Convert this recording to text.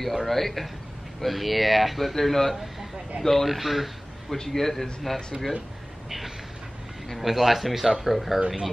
All right. But, yeah. But they're not dollar for what you get is not so good. When's the last time you saw a pro car running?